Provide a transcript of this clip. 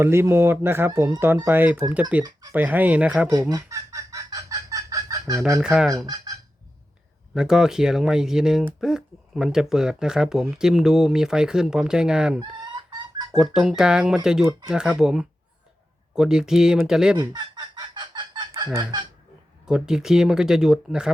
รีโมทนะครับผมตอนไปผมจะปิดไปให้นะครับผม ด้านข้าง แล้วก็เขี่ยลงมาอีกทีนึงปึ๊กมันจะเปิดนะครับผมจิ้มดูมีไฟขึ้นพร้อมใช้งาน กดตรงกลางมันจะหยุดนะครับผม กดอีกทีมันจะเล่น กดอีกทีมันก็จะหยุดนะครับ